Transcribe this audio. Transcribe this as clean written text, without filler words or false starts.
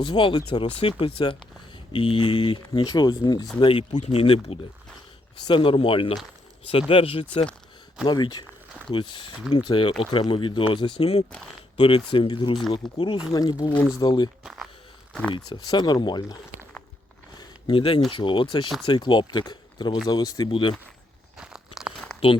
Розвалиться, розсипеться і нічого з неї путній не буде. Все нормально, все держиться. Навіть ось, ну, це я окремо відео засніму. Перед цим відгрузили кукурузу, на нібулон здали. Дивіться, все нормально. Ніде нічого. Оце ще цей клаптик треба завести буде. Тон.